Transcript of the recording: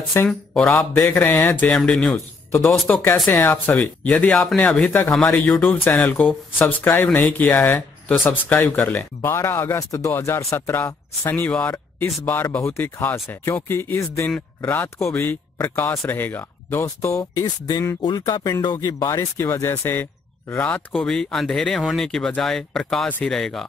सिंह और आप देख रहे हैं JMD news. तो दोस्तों, कैसे हैं आप सभी? यदि आपने अभी तक हमारे YouTube channel को सब्सक्राइब नहीं किया है तो सब्सक्राइब कर लें। 12 अगस्त 2017 शनिवार इस बार बहुत ही खास है, क्योंकि इस दिन रात को भी प्रकाश रहेगा। दोस्तों, इस दिन उल्का पिंडों की बारिश की वजह से रात को भी अंधेरे होने की बजाय प्रकाश ही रहेगा।